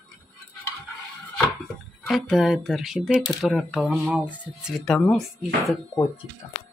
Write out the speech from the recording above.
Это орхидея, которая поломался цветонос из-за котика.